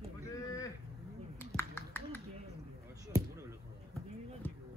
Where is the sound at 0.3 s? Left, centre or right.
Centre.